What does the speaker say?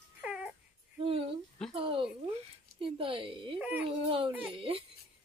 Hau. Hindai, hauli.